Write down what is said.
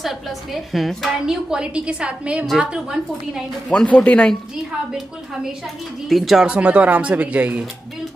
Surplus में brand new quality के साथ में मात्र 149 रुपीज। 149? जी हाँ बिल्कुल, हमेशा ही 300-400 में तो आराम से बिक जाएगी। बिल्कुल।